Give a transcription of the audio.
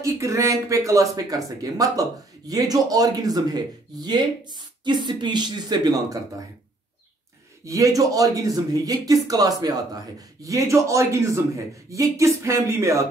एक रैंक पे क्लासिफाई कर सके। मतलब ये जो ऑर्गेनिज्म है ये किस स्पीशीज से बिलोंग करता है, ये जो ऑर्गेनिज्म है ये किस क्लास में आता है, ये जो ऑर्गेनिज्म है ये किस फैमिली में आता।